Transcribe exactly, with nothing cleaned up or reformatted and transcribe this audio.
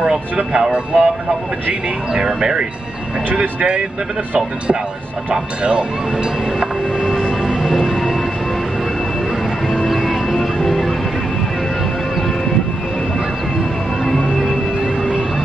World through the power of love and the help of a genie, they were married, and to this day live in the Sultan's palace atop the hill.